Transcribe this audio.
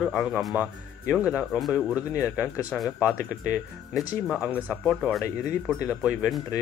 அவங்க அம்மா இவங்க தான் ரொம்பவே உறுதுணையாக இருக்காங்க கிருஷாங்க பார்த்துக்கிட்டு. நிச்சயமாக அவங்க சப்போர்ட்டோட இறுதிப் போட்டியில் போய் வென்று.